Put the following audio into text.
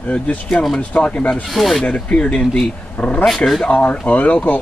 This gentleman is talking about a story that appeared in the Record, our local